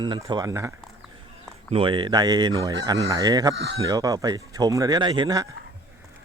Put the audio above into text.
นันทวันนะฮะ หน่วยใดหน่วยอันไหนครับ เดี๋ยวก็ไปชมแล้วเดี๋ยวได้เห็นนะฮะ